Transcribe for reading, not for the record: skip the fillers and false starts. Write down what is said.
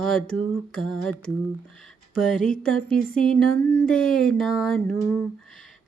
ಕಾದು ಕಾದು ಪರಿತಪಿಸಿ ನೊಂದೆ ನಾನು.